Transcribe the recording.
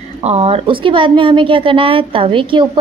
और उसके बाद में हमें क्या करना है, तवे के ऊपर।